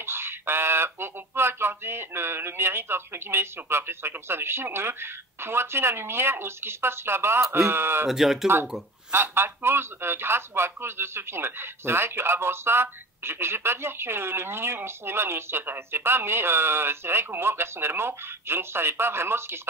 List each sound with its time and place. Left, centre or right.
0.0 s a man's voice: right
8.1 s speech: centre
9.1 s a man's voice: right